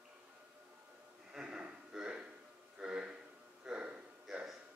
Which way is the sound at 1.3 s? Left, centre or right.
Centre.